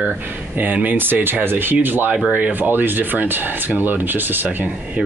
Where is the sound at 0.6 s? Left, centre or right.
Right.